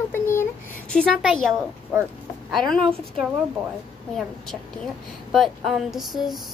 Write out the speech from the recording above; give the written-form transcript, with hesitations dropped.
Banana. She's not that yellow, or I don't know if it's girl or boy. We haven't checked yet. But this is.